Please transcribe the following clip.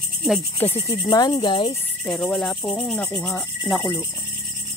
Nagkasisid man guys, pero wala pong nakuha, nakulo.